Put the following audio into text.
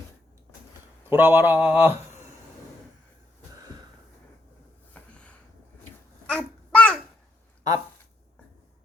돌아와라. 아빠. 앞.